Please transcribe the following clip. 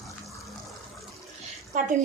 Pati.